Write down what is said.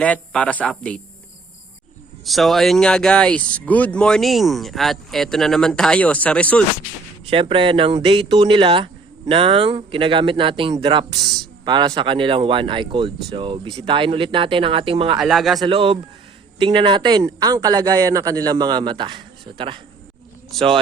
Ulit para sa update. So ayun nga guys, good morning! At eto na naman tayo sa result. Syempre ng day 2 nila ng ginagamit nating drops para sa kanilang one eye cold. So bisitahin ulit natin ang ating mga alaga sa loob. Tingnan natin ang kalagayan ng kanilang mga mata. So tara. So